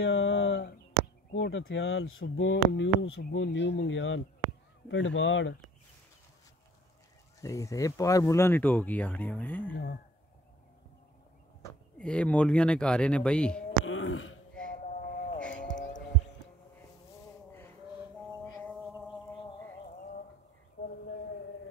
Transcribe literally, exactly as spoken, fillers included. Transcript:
Coat हथियाल, सुबो new सुबो new मंगयाल, पिंड बाड़। सही सही। पार मुल्ला नी टोक ही आखनी में। हाँ। ये मौलवियां ने घर ने भाई।